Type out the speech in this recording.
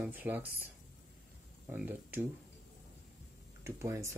Some flux on the two points.